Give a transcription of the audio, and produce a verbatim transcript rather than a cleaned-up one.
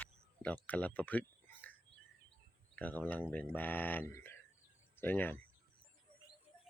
ดอกกระประพฤกษ์ ก็กำลังเบ่งบาน สวยงาม